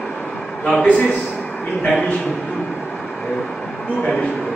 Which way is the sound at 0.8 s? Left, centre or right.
Left.